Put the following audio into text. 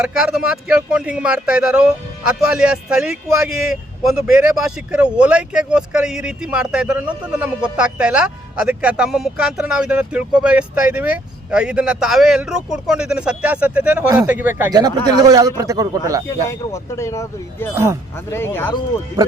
ಸರ್ಕಾರದ ಮಾತು ಕೇಳ್ಕೊಂಡು ಹಿಂಗೆ ಮಾಡ್ತಾ ಇದ್ದಾರೋ ಅಥವಾ ಅಲ್ಲಿ ಸ್ಥಳೀಯವಾಗಿ ಒಂದು ಬೇರೆ ಭಾಷಿಕರ ಓಲೈಕೆಗೋಸ್ಕರ ಈ ರೀತಿ ಮಾಡ್ತಾ ಇದ್ದಾರೋ ಅನ್ನೋದು ನಮ್ಗೆ ಗೊತ್ತಾಗ್ತಾ ಇಲ್ಲ. ಅದಕ್ಕೆ ತಮ್ಮ ಮುಖಾಂತರ ನಾವು ಇದನ್ನ ತಿಳ್ಕೊ ಬಯಸ್ತಾ ಇದೀವಿ. ಇದನ್ನ ತಾವೇ ಎಲ್ಲರೂ ಕೂಡ್ಕೊಂಡು ಇದನ್ನ ಸತ್ಯಾಸತ್ಯತೆಯನ್ನು ಹೊರ ತೆಗಿಬೇಕಾಗಿದೆ. ಜನಪ್ರತಿನಿಧಿಗಳು ಯಾವ್ದು ಪ್ರತಿಕ್ರಿಯೆ ಕೊಟ್ಟಿಲ್ಲ. ರಾಜಕೀಯ ನಾಯಕರ ಒತ್ತಡ ಏನಾದ್ರು ಇದೆಯಾ ಸರ್? ಅಂದ್ರೆ ಯಾರು?